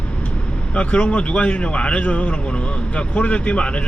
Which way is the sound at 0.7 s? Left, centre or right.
Left.